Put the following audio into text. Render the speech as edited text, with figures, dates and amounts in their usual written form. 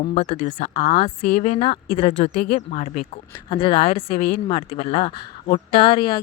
9 ದಿವಸ ಆ ಸೇವೆನ ಇದರ ಜೊತೆಗೆ ಮಾಡಬೇಕು. ಅಂದರೆ ರಾಯರ ಸೇವೆ ಏನು ಮಾಡ್ತೀವಲ್ಲ, ಒಟ್ಟಾರೆಯಾಗಿ.